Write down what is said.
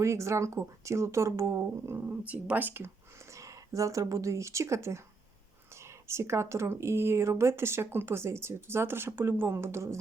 Зранку цілу торбу цих баськів. Завтра буду їх чікати сікатором і робити ще композицію. То завтра ще по-любому буду.